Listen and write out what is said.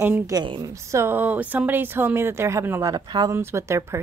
In-game. So somebody told me that they're having a lot of problems with their